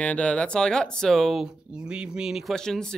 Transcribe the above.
And that's all I got. So leave me any questions.